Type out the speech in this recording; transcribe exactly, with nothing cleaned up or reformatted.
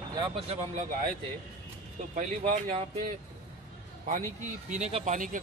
यहाँ पर जब हम लोग आए थे तो पहली बार यहाँ पे पानी की, पीने का पानी के।